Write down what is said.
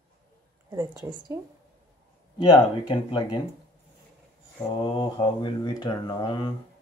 Electricity? Yeah, we can plug in. So how will we turn on?